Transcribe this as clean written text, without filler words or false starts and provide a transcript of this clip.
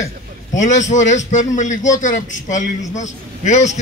Πολλές φορές παίρνουμε λιγότερα από τους υπαλλήλους μας, έως και